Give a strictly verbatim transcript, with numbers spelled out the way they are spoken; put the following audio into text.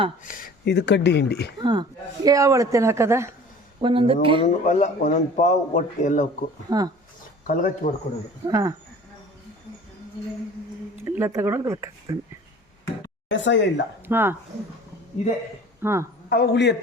ಇದು ಕಡ್ಡಿ ಹಿಂಡಿ. ಹಾಂ, ಯಾವ ಅಳತೆಲಿ ಹಾಕದ ಒಂದೊಂದಕ್ಕೆ? ಒಂದೊಂದು ಅಲ್ಲ, ಒಂದೊಂದು ಪಾವು ಒಟ್ಟು ಎಲ್ಲಕ್ಕೂ. ಹಾಂ. ಕಲ್ಗಚ್ಚಿ ಮಾಡ್ಕೊಡೋದು. ಹಾಂ, ಎಲ್ಲ ತಗೊಂಡೋಗಿ ಅದಕ್ಕೆ ಹಾಕ್ತಾನೆ. ಬೇಸಾಯ ಇಲ್ಲ. ಹಾಂ. ಇದೆ. ಹಾಂ. ಅವಾಗ ಉಳಿಯುತ್ತೆ.